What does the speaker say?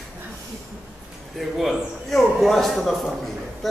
Pergunta. Eu gosto da família.